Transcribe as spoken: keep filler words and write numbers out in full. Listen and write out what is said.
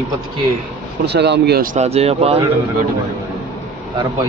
पत के कौन सा काम किया उस्ताद जी आप? अरे भाई।